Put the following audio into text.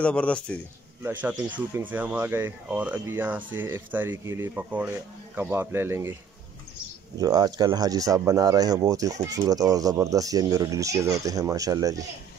ज़बरदस्त थी। शॉपिंग शूपिंग से हम आ गए और अभी यहाँ से इफ्तारी के लिए पकौड़े कबाब ले लेंगे, जो आजकल हाजी साहब बना रहे हैं। बहुत ही खूबसूरत और ज़बरदस्त यम्मी और डिलीशियस होते हैं माशाअल्लाह जी।